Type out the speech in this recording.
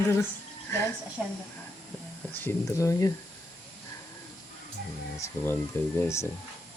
Guys, asyenda ka. Hacienda raw niya. Ayan, si Commander guys. Oh.